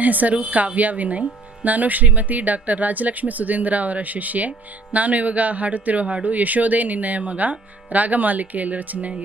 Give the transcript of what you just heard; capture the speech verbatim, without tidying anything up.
ಹೆಸರು ಕಾವ್ಯ ವಿನಯ್. ನಾನು ಶ್ರೀಮತಿ ಡಾಕ್ಟರ್ ರಾಜಲಕ್ಷ್ಮಿ ಸುಧೀಂದ್ರ ಅವರ ಶಿಷ್ಯೆ. ನಾನು ಇವಾಗ ಹಾಡುತ್ತಿರುವ ಹಾಡು ಯಶೋದೆ ನಿನ್ನಯ ಮಗ, ರಾಗಮಾಲಿಕೆಯಲ್ಲಿ ರಚನೆಯಾಗಿದೆ.